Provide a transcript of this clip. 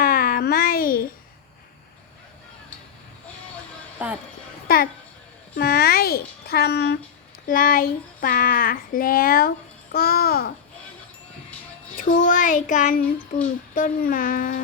ไม่ ตัด ตัดไม้ทำลายป่าแล้วก็ช่วยกันปลูกต้นไม้